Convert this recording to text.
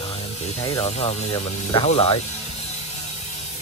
Rồi anh chị thấy rồi phải không? Bây giờ mình đáo lại.